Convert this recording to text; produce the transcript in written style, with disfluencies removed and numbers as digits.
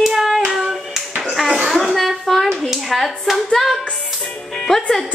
And on that farm he had some ducks. What's a